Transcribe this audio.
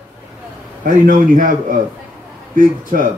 How do you know when you have a big tub?